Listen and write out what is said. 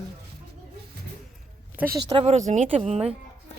Це ще ж треба розуміти, бо ми.